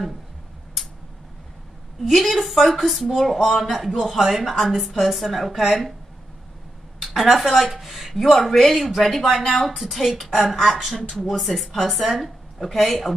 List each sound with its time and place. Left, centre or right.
0.8 s tick-tock: centre
2.0 s a woman's voice: centre
3.3 s a man's voice: centre
4.3 s a woman's voice: centre
7.0 s a woman's voice: centre
8.1 s a woman's voice: centre
11.3 s a woman's voice: centre